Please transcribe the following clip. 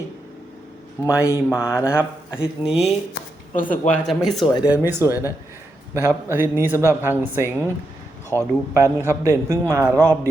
ไม่มานะครับ อาทิตย์นี้รู้สึกว่าจะไม่สวยเดินไม่สวยนะครับ อาทิตย์นี้สำหรับฮั่งเส็งขอดูแป๊บนึงครับ เด่นเพิ่งมารอบ